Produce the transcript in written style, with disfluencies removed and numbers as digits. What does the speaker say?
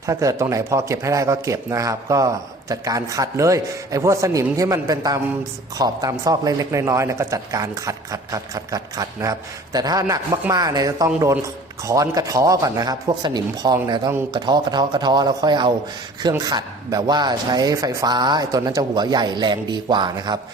ถ้าเกิดตรงไหนพอเก็บให้ได้ก็เก็บนะครับ ก็จัดการขัดเลยไอ้พวกสนิมที่มันเป็นตามขอบตามซอกเล็กๆน้อยๆเนี่ยก็จัดการขัดขัดขัดขัดขัดขัดนะครับ แต่ถ้าหนักมากๆเนี่ยจะต้องโดนค้อนกระเทาะก่อนนะครับ พวกสนิมพองเนี่ยต้องกระเทาะกระเทาะกระเทาะแล้วค่อยเอาเครื่องขัดแบบว่าใช้ไฟฟ้าไอ้ตัวนั้นจะหัวใหญ่แรงดีกว่านะครับ